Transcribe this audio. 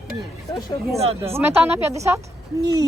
Сметана 50? Ні.